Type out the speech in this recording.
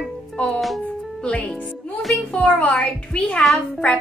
Of place. Moving forward, we have